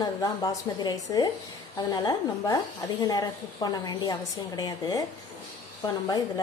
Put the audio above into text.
அதுதான் பாஸ்மதி ரைஸு. அதனால் நம்ம அதிக நேரம் குக் பண்ண வேண்டிய அவசியம் கிடையாது. இப்போ நம்ம இதில்